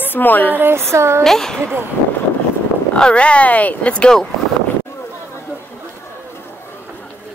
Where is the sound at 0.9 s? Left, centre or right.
Right.